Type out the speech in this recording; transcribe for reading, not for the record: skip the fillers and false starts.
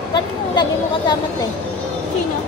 Kanino lagi mo kasama, te? Sino?